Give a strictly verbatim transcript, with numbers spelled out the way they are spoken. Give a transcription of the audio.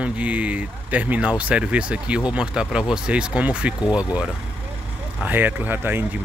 De terminar o serviço aqui, eu vou mostrar para vocês como ficou agora. A retro já tá indo.